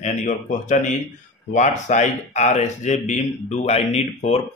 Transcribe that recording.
And your question is, what size RSJ beam do I need for